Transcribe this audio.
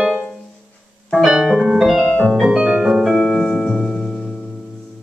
(no speech)